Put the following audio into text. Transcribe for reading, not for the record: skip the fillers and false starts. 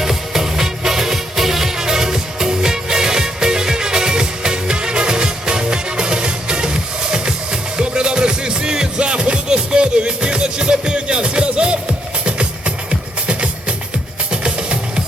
Добре, добре, всі, всі від заходу до сходу, від півночі до півдня, всі разом!